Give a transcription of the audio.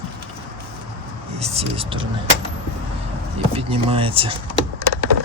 І з цієї сторони. І піднімається.